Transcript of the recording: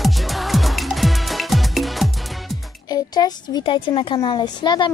Cześć, witajcie na kanale Śladami.